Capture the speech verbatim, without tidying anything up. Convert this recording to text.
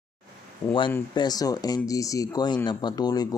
one peso N G C coin na patuloy.